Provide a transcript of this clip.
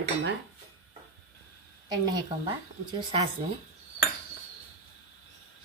ಎಣ್ಣೆ ಹಾಕೊಂಬ ಒಂಚೂರು ಸಾಸಿವೆ.